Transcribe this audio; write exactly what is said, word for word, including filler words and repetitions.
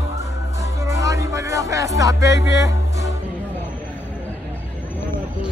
Sono l'anima della festa, baby!